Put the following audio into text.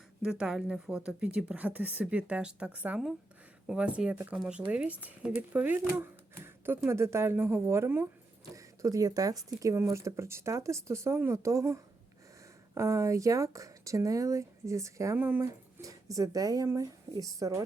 Детальне фото підібрати собі теж так само. У вас є така можливість. І, відповідно, тут ми детально говоримо. Тут є текст, який ви можете прочитати стосовно того, як чинили зі схемами, з ідеями, із сорочками.